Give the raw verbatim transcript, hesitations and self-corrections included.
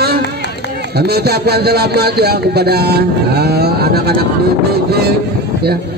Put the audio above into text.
Kami ucapkan selamat ya kepada anak-anak uh, D B J ya.